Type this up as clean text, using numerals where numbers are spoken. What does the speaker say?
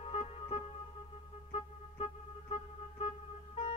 (no speech)